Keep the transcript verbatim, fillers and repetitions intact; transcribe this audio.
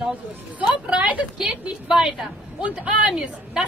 So breit, es geht nicht weiter. Und Amis, das